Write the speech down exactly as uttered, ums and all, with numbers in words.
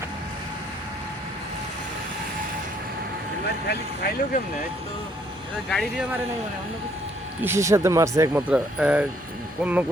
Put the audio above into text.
মার খালি খাইলো কেমনে? তো গাড়ি দিয়ে মারে নাই, মানে অন্য কিছু। কিসের সাথে মারছে একমাত্র আহ, অন্য।